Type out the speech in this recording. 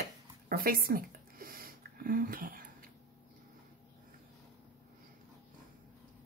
Or face makeup. Okay.